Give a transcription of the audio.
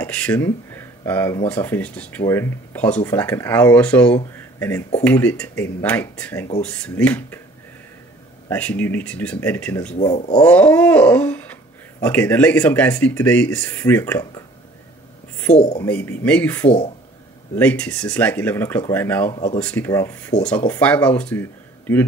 Action. Once I finish this drawing, puzzle for like an hour or so, and then call it a night and go sleep. I actually do need to do some editing as well. Oh, okay. The latest I'm going to sleep today is 3 o'clock. 4 maybe 4. Latest. It's like 11 o'clock right now. I'll go sleep around 4. So I've got 5 hours to do the